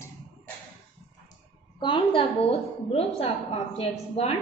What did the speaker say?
Count the both groups of objects. 1,